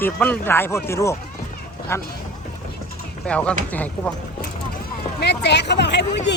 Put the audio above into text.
ติบมันหลายโพดติลูก อัน ไปเอากันสิให้กูบอก แม่แจ๊คเขาบอกให้ผู้หญิง